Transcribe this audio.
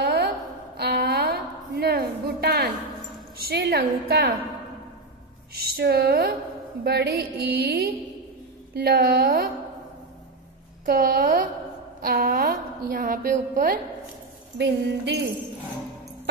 आ न, भूटान। श्रीलंका, श्र बड़ी ई ल क आ, यहाँ पे ऊपर बिंदी।